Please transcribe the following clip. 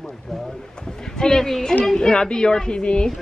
TV. That'd be your TV.